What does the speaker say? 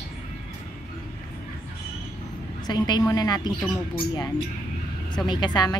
So, hintayin muna natin tumubo yan. So, may kasama